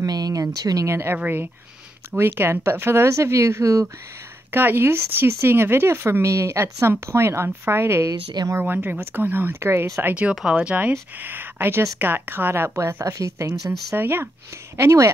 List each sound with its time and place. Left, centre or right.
0.0 s a sound: right
1.1 s speech: right
4.5 s speech: right
10.5 s speech: centre; by 13.6 s right
13.9 s speech: right
14.8 s speech: right